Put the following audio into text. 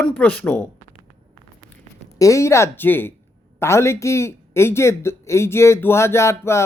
প্রশ্ন, এই রাজ্যে তাহলে কি এই যে 2000